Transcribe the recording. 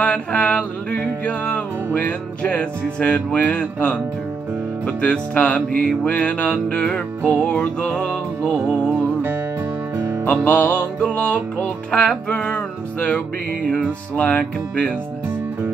Hallelujah when Jesse's head went under, but this time he went under for the Lord. Among the local taverns there'll be a slackened business.